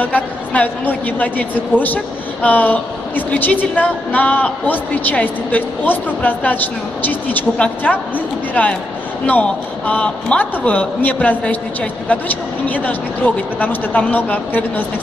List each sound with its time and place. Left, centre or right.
0.0 s a man's voice: centre